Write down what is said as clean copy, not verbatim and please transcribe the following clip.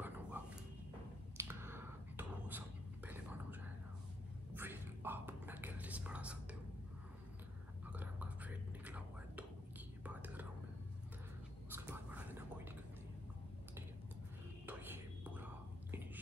Burn होगा तो वो सब पहले बर्न हो जाएगा, फिर आप अपना कैलोरीज बढ़ा सकते हो। अगर आपका फैट निकला हुआ है तो की बात कर रहा हूँ मैं, उसके बाद बढ़ा लेना कोई दिक्कत नहीं है, ठीक है। तो ये पूरा।